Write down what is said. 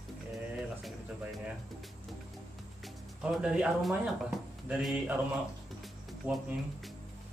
Oke, langsung kita cobain ya. Kalau dari aromanya apa? Dari aroma uapnya ini?